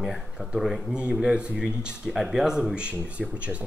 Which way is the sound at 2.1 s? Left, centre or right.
Centre.